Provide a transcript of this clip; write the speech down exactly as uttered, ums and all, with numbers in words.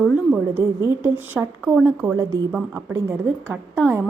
சொல்லும் பொழுது வீட்டில் ஷட்கோண கோல தீபம் அப்படிங்கிறது கட்டாயமாக.